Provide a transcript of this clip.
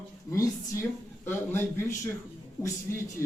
Місці найбільших у світі.